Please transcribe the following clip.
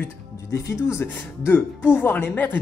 Du défi 12, de pouvoir les mettre.